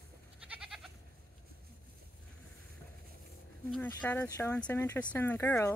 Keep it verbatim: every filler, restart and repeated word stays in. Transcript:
Shadow's showing some interest in the girl.